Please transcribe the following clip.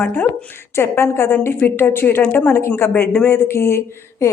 చెప్పాను కదండి, fitted sheet అంటే మనకి ఇంకా బెడ్ మీదకి.